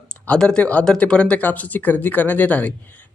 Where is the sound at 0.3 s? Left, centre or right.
Centre.